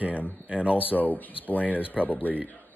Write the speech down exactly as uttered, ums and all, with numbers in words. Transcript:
Cam. And also, Spillane is probably